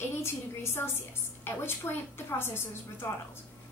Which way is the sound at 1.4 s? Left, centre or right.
Left.